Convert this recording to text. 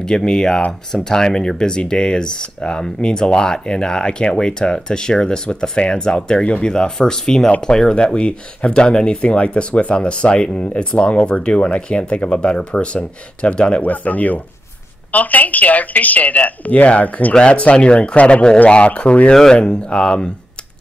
Give me some time in your busy day means a lot, and I can't wait to share this with the fans out there. You'll be the first female player that we have done anything like this with on the site, and it's long overdue, and I can't think of a better person to have done it with than you. Well, thank you. I appreciate it. Yeah, congrats on your incredible career, and